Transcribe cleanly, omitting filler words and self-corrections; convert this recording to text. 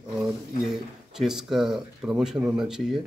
और ये चेस का प्रमोशन होना चाहिए।